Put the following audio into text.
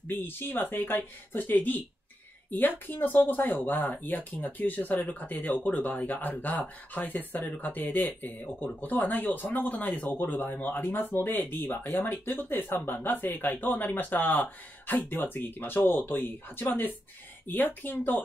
B、C は正解。そして D。医薬品の相互作用は、医薬品が吸収される過程で起こる場合があるが、排泄される過程で、起こることはないよ。そんなことないです。起こる場合もありますので、D は誤り。ということで3番が正解となりました。はい。では次行きましょう。問い8番です。医薬品と